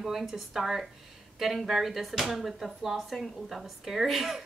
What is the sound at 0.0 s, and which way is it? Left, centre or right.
A woman's voice, centre.